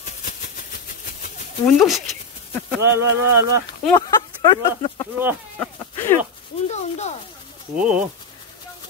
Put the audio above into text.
운동시키. 일로와, 일로와, 일로와, 일로와. 어머, 저런. 일로와, 일로와. 운동, 운동. 오.